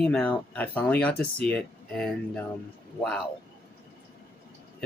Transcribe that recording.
Came out, I finally got to see it, and wow.